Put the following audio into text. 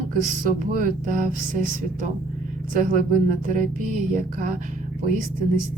З собою та Всесвітом. Це глибинна терапія, яка поістині.